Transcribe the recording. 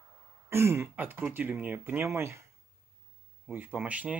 Открутили мне пневмой, у их помощнее.